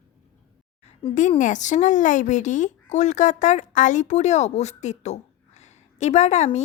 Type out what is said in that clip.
The national library কলকাতার আলিপুরে অবস্থিত। এবার আমি।